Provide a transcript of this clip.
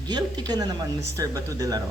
Guilty ka na naman, Mr. Bato de la Rosa.